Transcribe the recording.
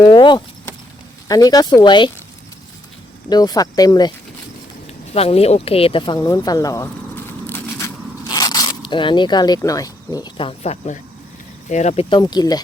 อันนี้ก็สวย ดูฝักเต็มเลย ฝั่งนี้โอเค แต่ฝั่งนู้นฟันหลอ เอออันนี้ก็เล็กหน่อย นี่สามฝักนะ เดี๋ยวเราไปต้มกินเลย